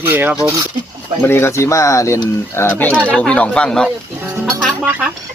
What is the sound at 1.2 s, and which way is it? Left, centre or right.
Speech, left.